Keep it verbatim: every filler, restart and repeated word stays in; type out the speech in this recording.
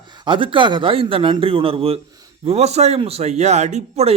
அதுக்காக தான் இந்த நன்றி உணர்வு. விவசாயம் செய்ய அடிப்படை.